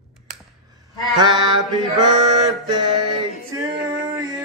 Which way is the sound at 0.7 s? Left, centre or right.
Centre.